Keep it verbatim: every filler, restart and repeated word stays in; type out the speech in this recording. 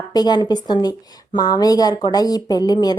హ్యాపీగా అనిపిస్తుంది. మామయ్య గారు కూడా ఈ పెళ్లి మీద.